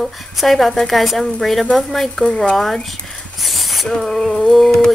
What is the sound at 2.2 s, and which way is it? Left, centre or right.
Speech, left.